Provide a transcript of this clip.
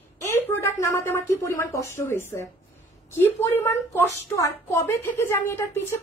এই প্রোডাক্ট নামাতে আমার কি পরিমাণ কষ্ট হয়েছে, কি পরিমাণ কষ্ট, আর কবে থেকে যে আমি এটার পিছে।